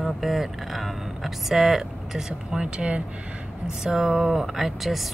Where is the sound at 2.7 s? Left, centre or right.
Right.